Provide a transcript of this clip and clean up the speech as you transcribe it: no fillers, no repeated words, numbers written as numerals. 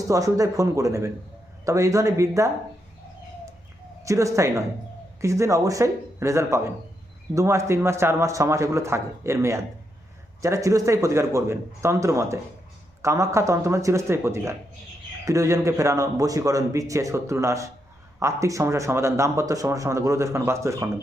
অসুবিধায় ফোন করে নেবেন। তবে এই ধরনের বিদ্যা চিরস্থায়ী নয়, কিছুদিন অবশ্যই রেজাল্ট পাবেন। 2 মাস, 3 মাস, 4 মাস, 6 মাস এগুলো থাকে এর মেয়াদ। যারা চিরস্থায়ী প্রতিকার করবেন তন্ত্র মতে, কামাখ্যা তন্ত্রমতে চিরস্থায়ী প্রতিকার, প্রিয়জনকে ফেরানো, বশীকরণ, বিচ্ছেদ, শত্রুনাশ, আর্থিক সমস্যার সমাধান, দাম্পত্য সমস্যার সমাধান, গ্রহদোষ খণ্ডন, বাস্তুদোষ খণ্ডন।